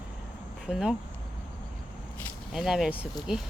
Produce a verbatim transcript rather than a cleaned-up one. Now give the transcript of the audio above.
분홍 에나멜 수국이.